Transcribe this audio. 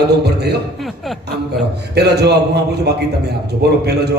તો ઉપર થયો. આમ કરો, પેલો જવાબ હું આપું છું, બાકી તમે આપજો. બોલો, પેલો જવાબ.